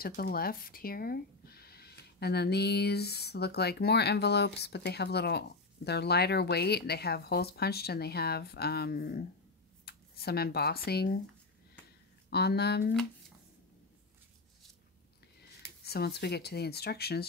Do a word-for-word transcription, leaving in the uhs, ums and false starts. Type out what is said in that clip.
To the left here. And then these look like more envelopes, but they have little, they're lighter weight. They have holes punched and they have um, some embossing on them. So once we get to the instructions,